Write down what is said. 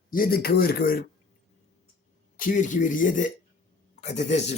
Yedi kıvır kıvır, kivir kivir yedi patates.